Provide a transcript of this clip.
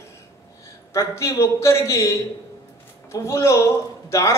ప్రతి ఒక్కరికి పువ్వులో దార.